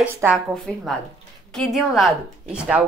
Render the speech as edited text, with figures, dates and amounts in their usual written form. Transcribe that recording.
Está confirmado que de um lado está o